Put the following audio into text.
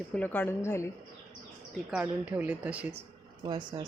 फुलं काढून झाली, ती काढून ठेवली तशीच वासा.